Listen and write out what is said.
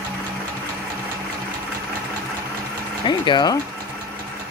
There you go.